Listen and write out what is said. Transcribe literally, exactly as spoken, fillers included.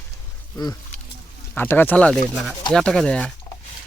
అట్టగా చల్లాలి ఇట్లాగా. ఎట్ట కదయా?